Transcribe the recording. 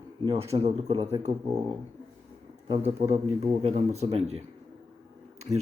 Nie oszczędzał tylko dlatego, bo prawdopodobnie było wiadomo, co będzie.